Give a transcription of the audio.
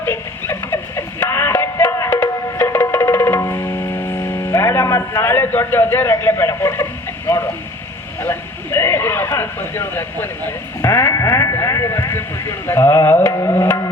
ನಾ ಹೆಡ್ಡಲ್ಲ. ಬೇಡ, ಮತ್ ನಾಳೆ ದೊಡ್ಡ ಅದೇ ರಗ್ಲೆ ಬೇಡ, ಕೊಡು ನೋಡುವ. ಅಲ್ಲ, ಪದ್ಯ ಹೇಳೋದು ಲೆಕ್ಕ ನಿಮಗೆ? ಆ? ಪದ್ಯ ಹೇಳೋದು. ಆ.